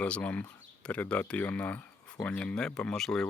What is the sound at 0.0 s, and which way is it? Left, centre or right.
Speech, left.